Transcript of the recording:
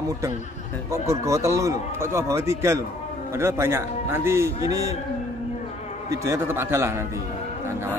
Mudeng. Kok gur gawa telu loh, kok cuma bawa tiga loh. Padahal banyak. Nanti ini videonya tetap ada lah nanti, kawan-kawan.